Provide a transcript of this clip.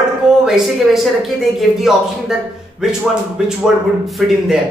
को वैसे के वैसे रखिए, they give the option that which word would fit in there.